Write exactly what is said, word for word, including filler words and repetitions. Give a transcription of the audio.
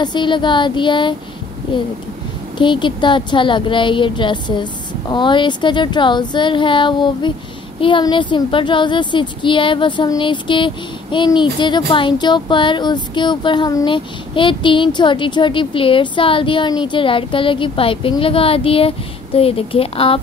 ऐसे ही लगा दिया है। ये देखिए ठीक कितना अच्छा लग रहा है ये ड्रेसेस। और इसका जो ट्राउज़र है वो भी ही हमने simple trouser stitch किया है। बस हमने इसके नीचे जो पाइंचों पर उसके ऊपर हमने ये तीन छोटी छोटी प्लेट्स डाल दी और नीचे रेड कलर की पाइपिंग लगा दी है। तो ये देखिए आप।